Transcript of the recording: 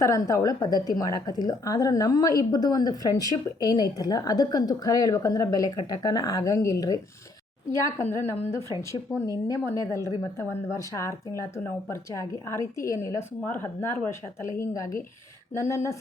ಅಂತ ಅವಳು ಪದ್ಧತಿ ಮಾಡಾಕತ್ತಿದ್ಲು. ಆದ್ರೆ ನಮ್ಮ ಇಬ್ಬರದು ಒಂದು ಫ್ರೆಂಡ್ಶಿಪ್ ಏನೈತಲ್ಲ, ಅದಕ್ಕಂತೂ ಖರೆ ಹೇಳ್ಬೇಕಂದ್ರೆ ಬೆಲೆ ಕಟ್ಟಕ್ಕನ ಆಗಂಗಿಲ್ಲ ರೀ. ಯಾಕಂದ್ರೆ ನಮ್ಮದು ಫ್ರೆಂಡ್ಶಿಪ್ಪು ನಿನ್ನೆ ಮೊನ್ನೆದಲ್ಲ ರೀ, ಮತ್ತು 1 ವರ್ಷ 6 ತಿಂಗಳಾತು ನಾವು ಪರಿಚಯ ಆಗಿ. ಆ ರೀತಿ ಏನಿಲ್ಲ, ಸುಮಾರು 16 ವರ್ಷ ಆತಲ್ಲ. ಹೀಗಾಗಿ ನನ್ನನ್ನು.